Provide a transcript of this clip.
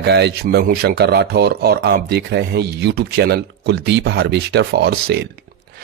Guys, मैं हूं शंकर राठौर और आप देख रहे हैं YouTube channel Kuldeep harvester for sale.